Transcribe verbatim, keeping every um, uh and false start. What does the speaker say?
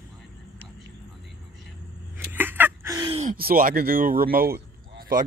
So I can do a remote fucking.